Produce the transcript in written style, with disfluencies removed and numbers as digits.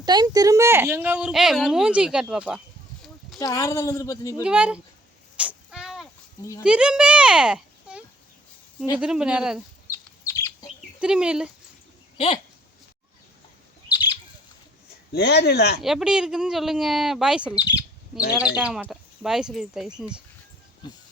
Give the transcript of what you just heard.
Time திரும்ப. எங்க ஊருக்கு? ஏய், மூஞ்சி காட்டு பாப்பா. ஆறுதல் வந்துட்டு பார்த்து நீ. இங்க பாரு, திரும்ப இங்க திரும்ப, நேரம் இரு. திரும்பி நில்லு. ஏ. லேடில. எப்படி இருக்குன்னு சொல்லுங்க. பாய் சொல்லு. நீ வேலைக்காக மாட்டேன். பாய் சொல்லி தயவு செஞ்சு.